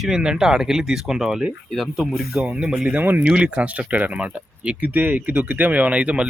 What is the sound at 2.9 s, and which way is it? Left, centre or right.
Speech, right.